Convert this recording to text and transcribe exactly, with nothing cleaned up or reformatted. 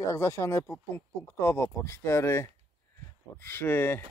Jak zasiane punktowo po cztery, po trzy.